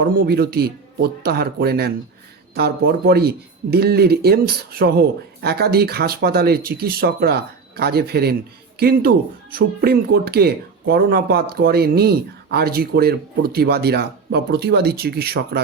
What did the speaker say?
কর্মবিরতি প্রত্যাহার করে নেন। তার পরপরই দিল্লির এইমস সহ একাধিক হাসপাতালের চিকিৎসকরা কাজে ফেরেন। কিন্তু সুপ্রিম কোর্টকে কর্ণপাত করেনি আরজি করের প্রতিবাদীরা বা প্রতিবাদী চিকিৎসকরা।